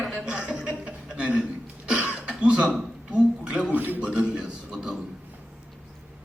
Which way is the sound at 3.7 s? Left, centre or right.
Right.